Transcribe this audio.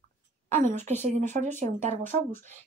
A menos que ese dinosaurio sea un Tarbosaurus.